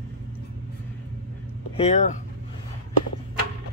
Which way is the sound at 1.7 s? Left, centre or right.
Left.